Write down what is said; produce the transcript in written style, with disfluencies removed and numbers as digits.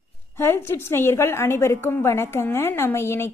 Health tips நேயர்கள் அனைவருக்கும் வணக்கங்க. நம்ம இன்னைக்கு